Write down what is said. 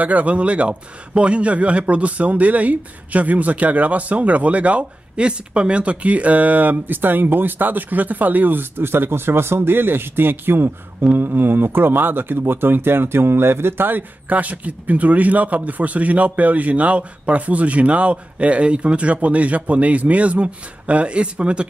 Gravando legal. Bom, a gente já viu a reprodução dele aí, já vimos aqui a gravação, gravou legal. Esse equipamento aqui está em bom estado, acho que eu já até falei o estado de conservação dele. A gente tem aqui no cromado aqui do botão interno tem um leve detalhe, caixa aqui, pintura original, cabo de força original, pé original, parafuso original, equipamento japonês, japonês mesmo. Esse equipamento aqui